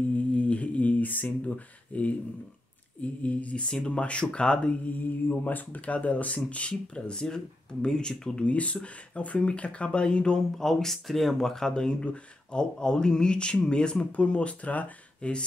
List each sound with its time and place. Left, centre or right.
0.3 s a sound: left
1.9 s speech: left
3.6 s speech: left
4.8 s mantra: left
5.8 s speech: left
6.7 s speech: left
8.4 s speech: left
10.6 s speech: centre; by 15.4 s left